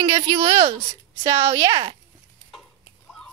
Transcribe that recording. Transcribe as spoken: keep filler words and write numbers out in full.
If you lose. So, yeah.